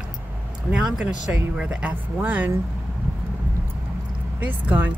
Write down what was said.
Now I'm going to show you where the F1 is going.